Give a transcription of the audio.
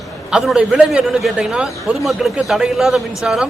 அதனுடைய விளைவு என்னன்னு கேட்டீங்கன்னா, பொதுமக்களுக்கு தடையில்லாத மின்சாரம்.